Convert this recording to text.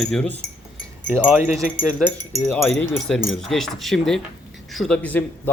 Ediyoruz. Ailecek geldiler. Aileyi göstermiyoruz. Geçtik. Şimdi şurada bizim